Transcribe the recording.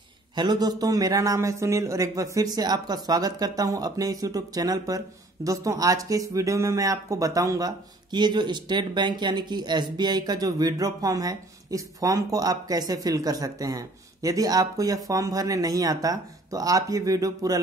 Hello दोस्तों, मेरा नाम है सुनील और एक बार फिर से आपका स्वागत करता हूं अपने इस यूट्यूब चैनल पर। दोस्तों, आज के इस वीडियो में मैं आपको बताऊंगा कि ये जो स्टेट बैंक यानी कि SBI का जो विड्रॉ फॉर्म है, इस फॉर्म को आप कैसे फिल कर सकते हैं। यदि आपको यह फॉर्म भरने नहीं आता तो आप ये वीडियो पूरा